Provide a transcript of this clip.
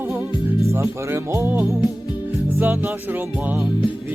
За перемогу, за наш роман.